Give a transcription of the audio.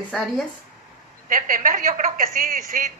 Necesarias? De temer, yo creo que sí.